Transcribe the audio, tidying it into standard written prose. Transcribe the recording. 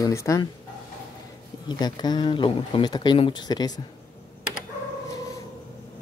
Donde están. Y de acá me está cayendo mucha cereza.